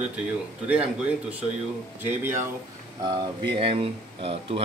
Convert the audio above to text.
To you. Today I'm going to show you JBL VM200.